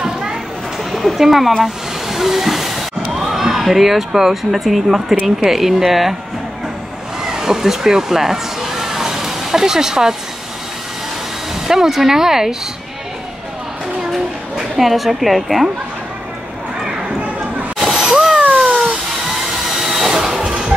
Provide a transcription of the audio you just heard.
Tim maar, mama. Rio is boos omdat hij niet mag drinken op de speelplaats. Wat is er, schat? Dan moeten we naar huis. Ja, dat is ook leuk, hè? Wow.